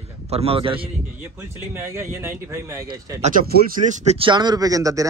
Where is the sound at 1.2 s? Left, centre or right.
Right.